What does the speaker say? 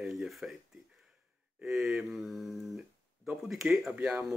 gli effetti. Dopodiché abbiamo